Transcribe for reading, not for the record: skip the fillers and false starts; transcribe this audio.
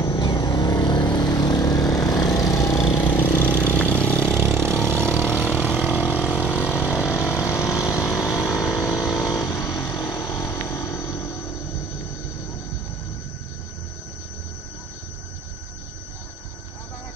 (no speech)